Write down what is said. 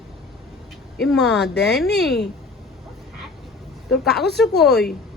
এ মা দেয়নি। তোর কাগজটা কই?